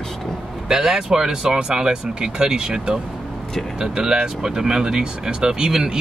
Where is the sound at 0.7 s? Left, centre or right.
Centre.